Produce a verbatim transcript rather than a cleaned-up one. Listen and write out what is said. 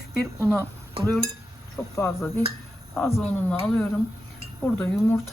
Bir una alıyoruz. Çok fazla değil. Fazla ununu alıyorum. Burada yumurta.